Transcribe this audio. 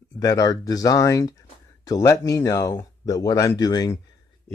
that are designed to let me know that what I'm doing